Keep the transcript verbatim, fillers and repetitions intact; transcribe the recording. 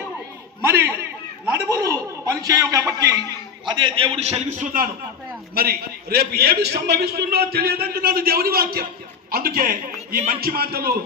మరి నడుములు పనిచేయవు కాబట్టి అదే దేవుడు సెలవిస్తున్నాడు. మరి రేపు ఏమి సంభవిస్తుందో తెలియదంటున్నాడు దేవుని వాక్యం. అందుకే ఈ మంచి మాటలు.